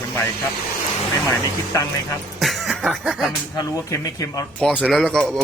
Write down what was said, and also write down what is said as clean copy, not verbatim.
ใหม่ๆครับใหม่ๆไม่คิดตังค์เลยครับ ถ้ารู้ว่าเค็มไม่เค็มเอา พอเสร็จแล้วแล้วก็